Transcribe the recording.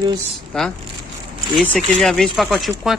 Tá? Esse aqui já vem esse pacotinho com a